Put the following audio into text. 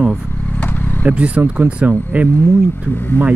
A posição de condução é muito mais